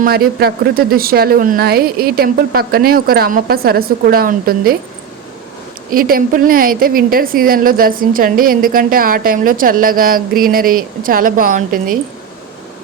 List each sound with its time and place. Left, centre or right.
0.0 s a woman's voice: right
5.9 s a woman's voice: right